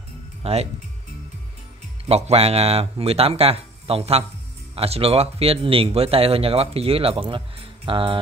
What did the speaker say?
Đấy. Bọc vàng 18K toàn thân. Xin lỗi các bác, phía niềng với tay thôi nha các bác, phía dưới là vẫn.